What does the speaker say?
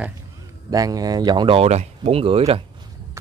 Đang dọn đồ rồi, 4:30 rồi.